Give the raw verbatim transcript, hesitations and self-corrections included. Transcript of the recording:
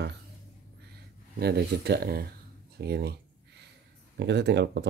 Ini ada jedanya segini. Ini kita tinggal potong.